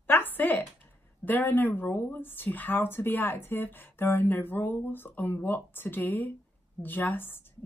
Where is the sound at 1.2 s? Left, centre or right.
Left.